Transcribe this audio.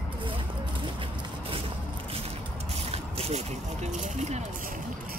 What sort of ping pong table is that?